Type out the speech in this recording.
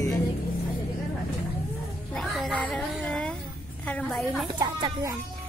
Nek kowe karo Mbak ini cocok kan.